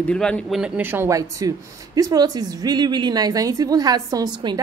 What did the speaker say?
Deliver nationwide too. This product is really, really nice, and it even has sunscreen.